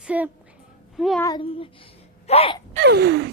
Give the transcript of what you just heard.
Yardım.